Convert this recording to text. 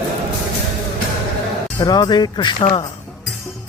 Radhe Krishna.